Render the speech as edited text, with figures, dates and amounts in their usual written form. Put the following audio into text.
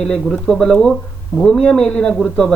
ಮೇಲೆ ಗುರುತ್ವ ಬಲವು ಭೂಮಿಯ ಮೇಲಿನ ಗುರುತ್ವ.